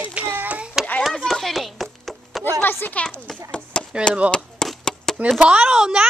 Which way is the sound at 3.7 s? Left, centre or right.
Centre.